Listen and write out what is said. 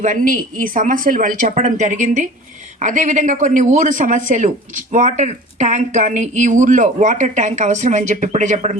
ఇవన్నీ ఈ సమస్యలు వాళ్ళు చెప్పడం జరిగింది. అదేవిధంగా కొన్ని ఊరు సమస్యలు, వాటర్ ట్యాంక్ కానీ ఈ ఊర్లో వాటర్ ట్యాంక్ అవసరం అని చెప్పి ఇప్పుడే చెప్పడం.